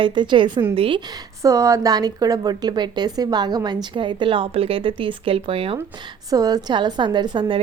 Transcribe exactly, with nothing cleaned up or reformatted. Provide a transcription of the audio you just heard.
అయితే చేసింది. సో దానికి కూడా బొట్లు పెట్టేసి బాగా మంచిగా అయితే లోపలికి అయితే తీసుకెళ్ళిపోయాం. సో చాలా సందడి సందడి.